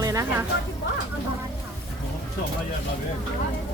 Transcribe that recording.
เลยนะคะ